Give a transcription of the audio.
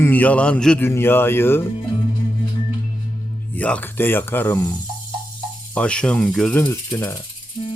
Yalancı dünyayı yak de yakarım, başım gözüm üstüne.